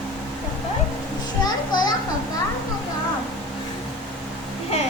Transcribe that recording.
তারপর? ঈশ্বর কলা খাবার। হ্যাঁ।